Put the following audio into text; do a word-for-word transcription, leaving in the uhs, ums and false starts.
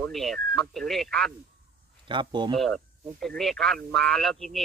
เนี่ย มันเป็นเลขอั้น ครับผม เออ มันเป็นเลขอั้นมาแล้วที่นี่